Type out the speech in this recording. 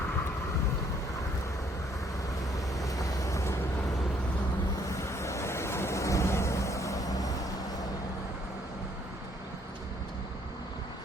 (no speech)